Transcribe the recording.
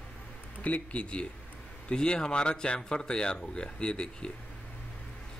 Click कीजिए तो ये हमारा चैम्फर तैयार हो गया। ये देखिए।